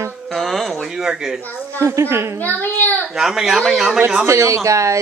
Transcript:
Oh, well, you are good. Yumma, yumma, yumma, yumma, What's today, guys?